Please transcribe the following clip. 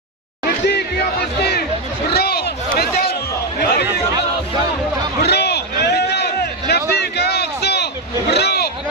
نفديك يا فلسطين بالروح بالدم، نفديك بالروح بالدم، نفديك يا أقصى بالروح.